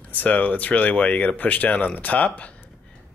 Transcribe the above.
So it's really why you got to push down on the top.